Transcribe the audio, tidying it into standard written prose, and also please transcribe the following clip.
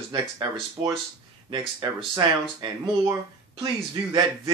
Next Era Sports, Next Era Sounds, and more. Please view that video.